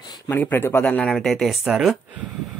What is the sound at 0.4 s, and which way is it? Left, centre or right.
Speech, left.